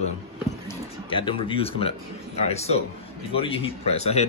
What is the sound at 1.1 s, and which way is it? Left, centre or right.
Speech, centre.